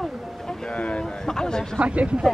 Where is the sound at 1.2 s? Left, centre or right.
Centre.